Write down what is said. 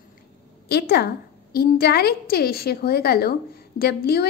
এটা ইনডাইরেক্টে এসে হয়ে গেল।